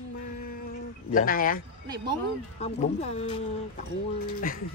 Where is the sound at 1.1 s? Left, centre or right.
Left.